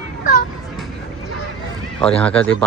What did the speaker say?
और यहाँ का।